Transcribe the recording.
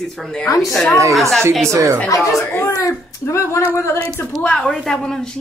From there. I'm shocked. Hey, it's cheap as hell. I just ordered. Remember when I ordered the other day to pool? I ordered that one on Shein.